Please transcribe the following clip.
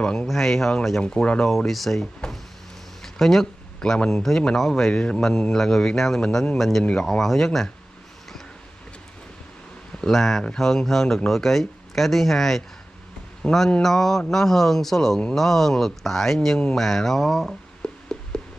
Vẫn hay hơn là dòng Curado DC. Thứ nhất là mình nói về mình là người Việt Nam thì mình nhìn gọn vào thứ nhất nè, là hơn hơn được nửa ký. Cái thứ hai, nó hơn số lượng, nó hơn lực tải nhưng mà nó.